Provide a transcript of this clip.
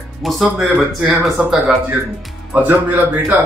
वो सब मेरे बच्चे हैं, मैं सबका गार्जियन हूँ। और जब मेरा बेटा